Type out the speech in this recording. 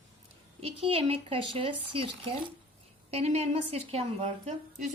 2 yemek kaşığı sirke. Benim elma sirkem vardı.